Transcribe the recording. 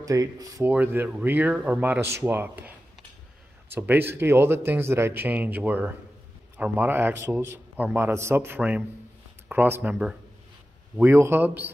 Update for the rear Armada swap. So basically all the things that I changed were Armada axles, Armada subframe, crossmember, wheel hubs.